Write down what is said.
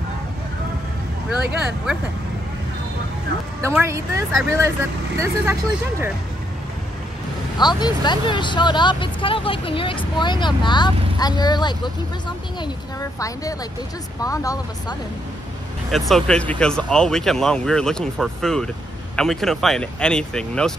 Really good, worth it. The more I eat this, I realize that this is actually ginger. All these vendors showed up. It's kind of like when you're exploring a map and you're looking for something and you can never find it, they just spawned all of a sudden. It's so crazy because all weekend long we were looking for food and we couldn't find anything. No